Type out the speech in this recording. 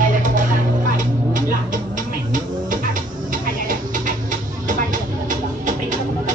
Baila, me, ay, ay, ay, ay, baila.